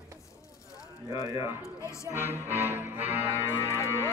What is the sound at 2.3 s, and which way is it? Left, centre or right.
Music, right.